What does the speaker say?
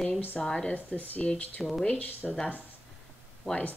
Same side as the CH2OH, so that's why it's